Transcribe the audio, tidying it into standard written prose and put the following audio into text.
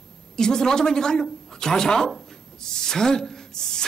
इसमें से 9 चम्मच निकाल लो। क्या साहब? सर।